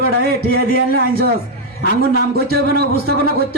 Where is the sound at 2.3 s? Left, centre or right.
Right.